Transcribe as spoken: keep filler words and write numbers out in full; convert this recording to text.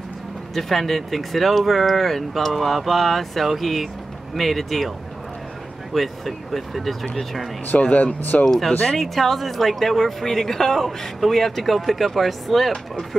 Defendant thinks it over and blah, blah, blah, blah. So he made a deal with the, with the district attorney. So then, so this- So then he tells us like that we're free to go, but we have to go pick up our slip.